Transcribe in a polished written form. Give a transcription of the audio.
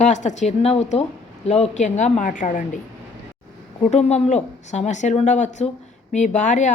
కాస్త చిరునవ్వుతో లౌక్యంగా మాట్లాడండి. కుటుంబంలో సమస్యలు ఉండవచ్చు. మీ భార్య.